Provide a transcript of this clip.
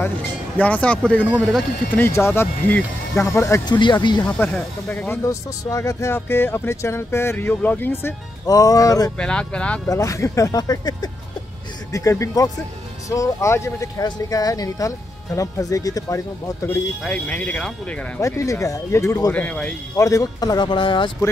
यहाँ से आपको देखने को मिलेगा कि कितनी ज़्यादा भीड़ यहाँ पर एक्चुअली अभी यहाँ पर है। दोस्तों स्वागत है आपके अपने चैनल पे रियो ब्लॉगिंग से और दी camping box. सो आज ये मुझे खैस लिखा है नैनीताल। कल हम फंस गए थे बारिश में बहुत तगड़ी। भाई मैं नहीं लेकर आया हूँ, तू लेकर आया भाई, तू लेकर आया, ये झूठ बोल रहे हैं भाई। और देखो क्या लगा पड़ा है आज पूरे।